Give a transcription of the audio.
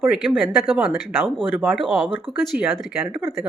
അപ്പോഴേക്കും വെന്തൊക്കെ വന്നിട്ടുണ്ടാവും. ഒരുപാട് ഓവർ കുക്ക് ചെയ്യാതിരിക്കാനായിട്ട് പ്രത്യേകം.